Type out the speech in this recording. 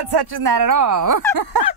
Touching that at all.